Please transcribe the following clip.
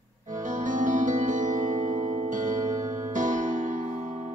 (no speech)